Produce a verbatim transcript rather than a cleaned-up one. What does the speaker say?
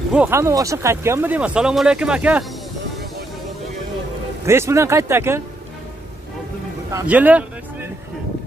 Bu hamma mashina qaytganmi deyman. Assalomu alaykum aka. Nechi puldan qaytdi aka? Yili?